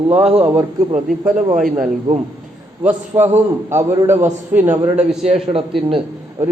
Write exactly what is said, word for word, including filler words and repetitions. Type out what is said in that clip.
അള്ളാഹു അവർക്ക് പ്രതിഫലമായി നൽകും. വസ്ഫഹും, അവരുടെ വസ്ഫിന്, അവരുടെ വിശേഷണത്തിന്. ഒരു.